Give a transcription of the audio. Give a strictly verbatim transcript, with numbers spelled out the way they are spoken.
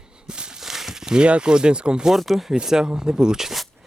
Ніякого дискомфорту від цього не вийде.